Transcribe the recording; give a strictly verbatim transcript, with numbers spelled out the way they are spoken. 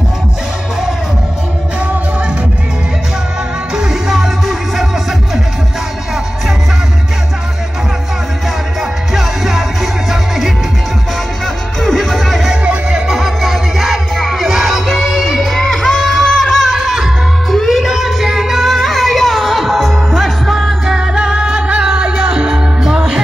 तू ही काल तू ही सर्व सत्य है संसार का, संसार क्या जाने महाकाल प्यार का, प्यार प्यार की के साथ हित की बाल का, तू ही बचा है कौन के महाकाल यार का।